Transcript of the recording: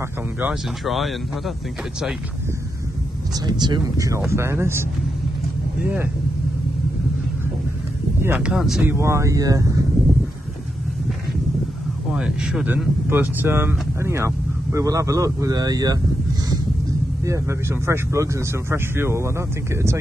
Pack on, guys, and try, and I don't think it'd take too much in all fairness. Yeah, I can't see why it shouldn't, but anyhow, we will have a look with a yeah, maybe some fresh plugs and some fresh fuel. I don't think it'd take.